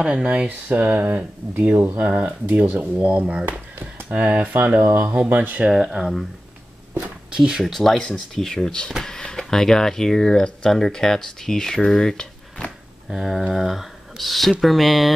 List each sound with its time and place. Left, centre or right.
0.0 s speech: right
0.5 s speech: right
5.7 s speech: centre
6.9 s a sound: centre
7.7 s speech: centre
13.1 s speech: centre